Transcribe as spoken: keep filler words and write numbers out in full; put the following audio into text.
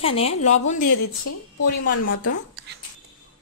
এখানে লবণ দিয়ে দিচ্ছি পরিমাণ মতো।